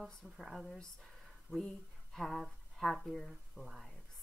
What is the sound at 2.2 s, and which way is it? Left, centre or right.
Speech, centre.